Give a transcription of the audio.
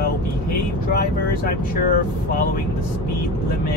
Well-behaved drivers, I'm sure, following the speed limit.